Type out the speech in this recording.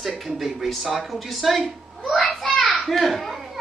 It can be recycled, you see? Water! Yeah.